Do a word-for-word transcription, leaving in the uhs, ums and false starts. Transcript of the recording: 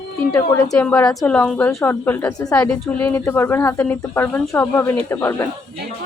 তিনটা করে চেম্বার আছে, long belt, short belt আছে, সাইডে ঝুলিয়ে নিতে পারবেন, হাতে নিতে পারবেন, সবভাবে নিতে পারবেন।